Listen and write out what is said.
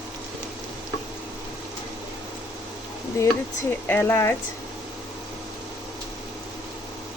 দিয়ে দিচ্ছি এলাচ।